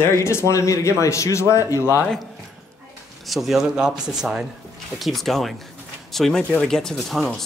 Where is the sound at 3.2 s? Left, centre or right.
Centre.